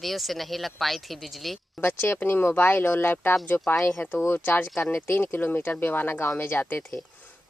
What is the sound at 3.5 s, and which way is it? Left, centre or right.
Speech, left.